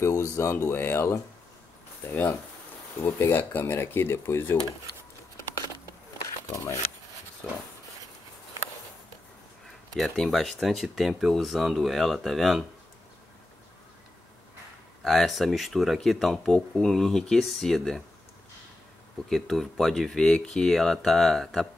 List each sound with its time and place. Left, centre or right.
0.0 s speech: left
5.9 s a sound: left
9.9 s speech: centre
15.0 s speech: centre
19.2 s speech: centre